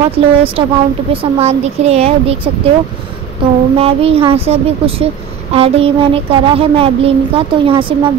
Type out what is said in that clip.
बहुत lowest amount पे सामान दिख रहे हैं, देख सकते हो। तो मैं भी यहाँ से अभी कुछ ऐड ही मैंने करा है मैबलिन का, तो यहाँ से मैं।